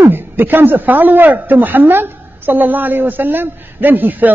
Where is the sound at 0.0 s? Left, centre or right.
Right.